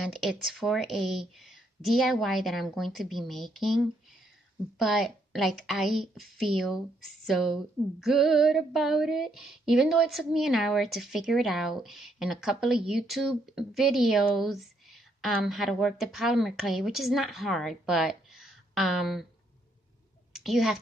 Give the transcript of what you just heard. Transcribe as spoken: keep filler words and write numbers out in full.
And it's for a D I Y that I'm going to be making, but like I feel so good about it, even though it took me an hour to figure it out and a couple of YouTube videos, um, how to work the polymer clay, which is not hard, but, um, you have